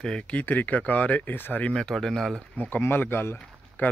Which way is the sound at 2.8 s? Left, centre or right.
Left.